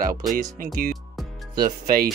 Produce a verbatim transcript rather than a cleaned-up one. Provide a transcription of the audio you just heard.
Out, please. Thank you. The face.